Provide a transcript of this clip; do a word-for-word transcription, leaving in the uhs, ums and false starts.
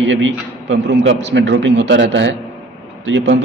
ये भी pump room का इसमें ड्रॉपिंग होता रहता है। तो ये पंप।